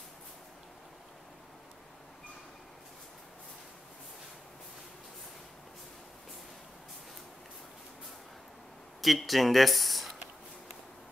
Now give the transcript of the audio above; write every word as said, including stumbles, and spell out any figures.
キッチンです。